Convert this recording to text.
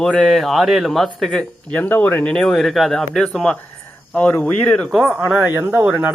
ஒரு 6-7 மாசத்துக்கு எந்த ஒரு நினைவும் இருக்காது. அப்படியே சும்மா ஒரு உயிர் இருக்கும், ஆனால் எந்த ஒரு